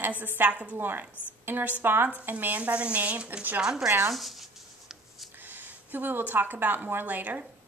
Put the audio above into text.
As the Sack of Lawrence. In response, a man by the name of John Brown, who we will talk about more later,